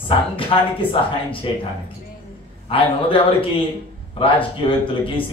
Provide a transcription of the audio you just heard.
సంఘానికి సహాయం చేయటానికి. ఆయన ఉన్నది ఎవరికి? రాజకీయవేత్తలకి.